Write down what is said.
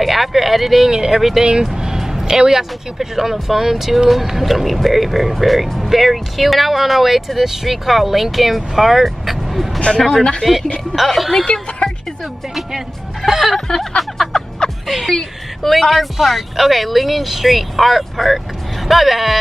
Like after editing and everything, and we got some cute pictures on the phone too. It's gonna be very, very, very, very cute. Now we're on our way to this street called Lincoln Park. I've never been. Oh. Linkin Park is a band. Lincoln Art Park. Okay, Lincoln Street Art Park. My bad.